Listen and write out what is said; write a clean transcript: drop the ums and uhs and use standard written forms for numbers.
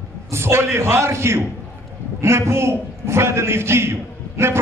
З олігархів не був введений в дію. Не.